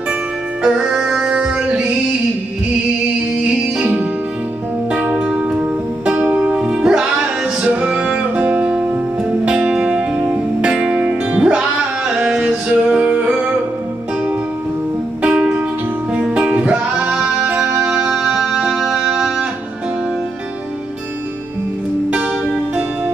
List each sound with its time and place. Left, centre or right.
0.6 s music: centre
3.3 s music: centre
7.6 s music: right
15.2 s music: centre
18.1 s music: centre